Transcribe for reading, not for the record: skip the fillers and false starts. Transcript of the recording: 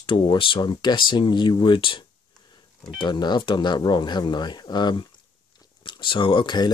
Store, so I'm guessing you would. I've done that wrong, haven't I? So okay,